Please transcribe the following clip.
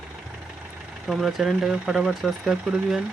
তোমরা চ্যানেলটাকে ফটাফট সাবস্ক্রাইব করে দিবেন।